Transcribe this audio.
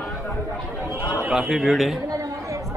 काफ़ी भीड़ है।